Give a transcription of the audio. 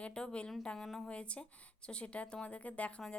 এটাও বেলুন টাঙানো হয়েছে, সো সেটা তোমাদেরকে দেখানো।